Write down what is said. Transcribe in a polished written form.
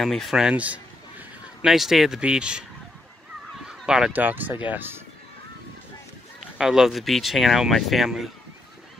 Family, friends. Nice day at the beach. A lot of ducks, I guess. I love the beach, hanging out with my family.